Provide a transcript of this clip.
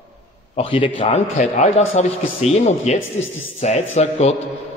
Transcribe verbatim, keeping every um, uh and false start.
Auch jede Krankheit, all das habe ich gesehen und jetzt ist es Zeit, sagt Gott,